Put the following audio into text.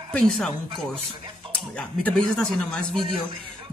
Pensa un kos. Ya, mi ta bezig ta hasiendo mas video.